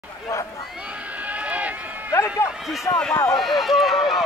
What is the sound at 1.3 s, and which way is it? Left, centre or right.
Run, right.